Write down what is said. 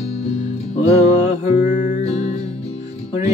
Well, I heard when